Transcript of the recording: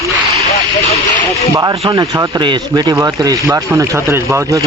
1236, BT 32, 1236 ભાવ થયો.